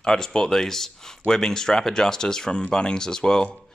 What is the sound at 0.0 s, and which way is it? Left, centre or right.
Speech, centre.